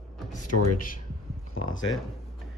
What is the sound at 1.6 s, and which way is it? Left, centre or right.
Speech, left.